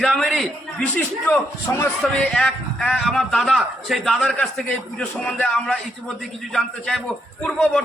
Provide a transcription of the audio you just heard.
গ্রামেরই বিশিষ্ট সমাজসেবী এক আমার দাদা, সেই দাদার কাছ থেকে এই পুজো সম্বন্ধে আমরা ইতিমধ্যে কিছু জানতে চাইবো। পূর্ব।